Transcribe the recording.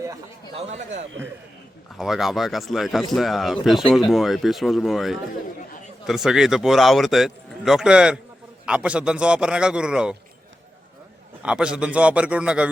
हवा गाबा कसलाय कसलाय, face wash boy, face wash boy. तर सगळे इथं पोरं आवडत आहेत. डॉक्टर, अपशब्दांचा वापर नका करू राव, अपशब्दांचा वापर करू नका.